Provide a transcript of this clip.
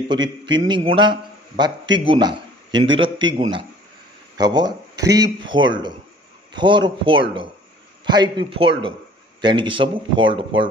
ଏପରି ତିନି ଗୁଣା ବା ତିଗୁଣା, ହିନ୍ଦୀର ତିଗୁଣା ହେବ 3 fold, 4 fold, 5 fold, ତେଣିକି ସବୁ ଫୋଲ୍ଡ ଫୋଲ୍ଡ।